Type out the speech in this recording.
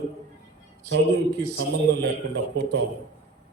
చదువుకి సంబంధం లేకుండా పోతా ఉంది.